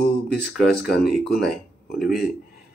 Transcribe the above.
Bi scratch khan eku nai, hoile bi.